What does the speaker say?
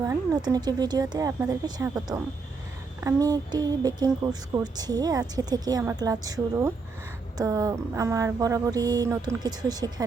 নতুন একটি ভিডিওতে আপনাদেরকে স্বাগতম। আমি একটি বেকিং কোর্স করছি, আজকে থেকে আমার ক্লাস শুরু। তো আমার বরাবরই নতুন কিছু শেখার।